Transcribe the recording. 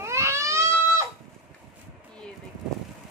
ये देखो।